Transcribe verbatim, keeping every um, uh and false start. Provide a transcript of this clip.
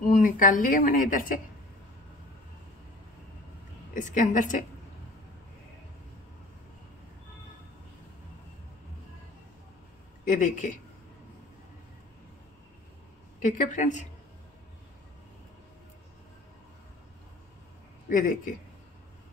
ऊन निकाल लिए मैंने इधर से, इसके अंदर से। ये देखिए, ठीक है फ्रेंड्स, ये देखिए।